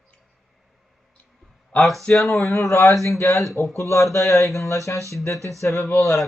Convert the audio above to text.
Aksiyon oyunu Raising Hell okullarda yaygınlaşan şiddetin sebebi olarak.